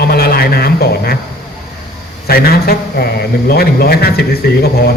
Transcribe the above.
เอามาละลายน้ำก่อนนะ ใส่น้ำสัก100ถึง150ซีซีก็พอ